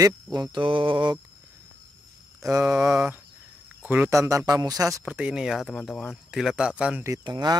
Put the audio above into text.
Untuk gulutan tanpa musa seperti ini ya teman-teman, diletakkan di tengah.